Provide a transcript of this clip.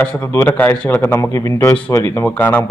ആകാശത്തെ ദൂരെ കാഴ്ചകളൊക്കെ നമുക്ക് ഈ വിൻഡോസ് വഴി നമുക്ക് കാണാൻ.